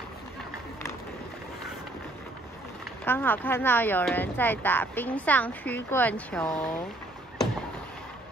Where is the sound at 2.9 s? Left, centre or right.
Centre.